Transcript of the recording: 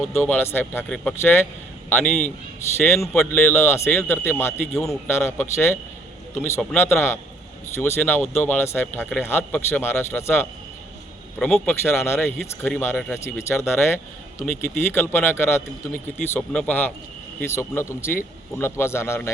उद्धव बाळासाहेब ठाकरे पक्ष आहे आणि शेण पडलेलं असेल तर ते माती घेऊन उठणारा पक्ष आहे. तुम्ही स्वप्नात राहा, शिवसेना उद्धव बाळासाहेब ठाकरे हाच पक्ष महाराष्ट्राचा प्रमुख पक्ष राहणार आहे. हीच खरी महाराष्ट्राची विचारधारा आहे. तुम्ही कितीही कल्पना करा, तुम्ही किती स्वप्न पहा, ही स्वप्न तुमची पूर्णत्वास जाणार नाही.